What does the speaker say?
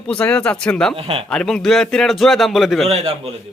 85,000 চাচ্ছেন দাম। হ্যাঁ। আর এবং 2 আর 3 একটা জোড়া দাম বলে দিবেন। জোড়াই দাম বলে দিব।